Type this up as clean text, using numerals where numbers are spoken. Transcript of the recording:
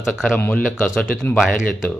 खरं मूल्य कसोटीतून बाहेर येतं.